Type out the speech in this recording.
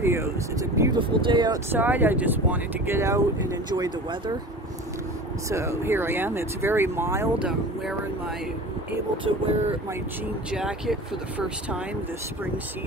It's a beautiful day outside. I just wanted to get out and enjoy the weather. So here I am. It's very mild. I'm able to wear my jean jacket for the first time this spring season.